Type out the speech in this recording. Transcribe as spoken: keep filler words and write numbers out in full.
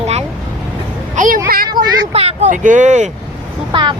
Ay, yung pako, yung pako. Sige. Yung pako.